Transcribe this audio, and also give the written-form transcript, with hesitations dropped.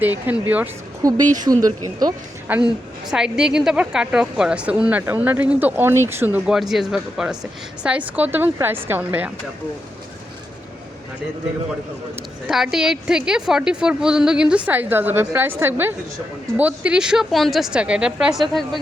দেখেন ভিউয়ার্স, খুবই সুন্দর কিন্তু। আর সাইড দিয়ে কিন্তু আবার কাটওয়ার্ক করা আছে। উন্নাটা কিন্তু অনেক সুন্দর, গর্জিয়াসভাবে করা আছে। সাইজ কত এবং প্রাইস কেমন ভাইয়া? 38 থেকে 44 পর্যন্ত। 38 থেকে 44 পর্যন্ত কিন্তু সাইজ দেওয়া যাবে। প্রাইস থাকবে 3250 টাকা। এটা প্রাইসটা থাকবে।